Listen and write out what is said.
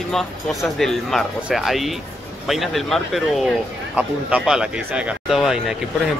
Más cosas del mar, o sea, hay vainas del mar, pero a punta pala, que dicen acá. Esta vaina, aquí por ejemplo.